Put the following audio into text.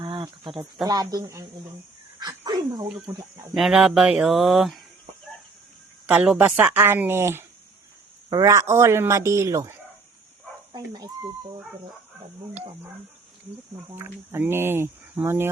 Ah, kapadad to. Cladding ang iling. Ako'y mahulog mo na. Narabay oh. Kalubasaan ni Raul Madilo. Ay, mais dito, pero dabong pa man. Ambot madami. Ani, mo ni.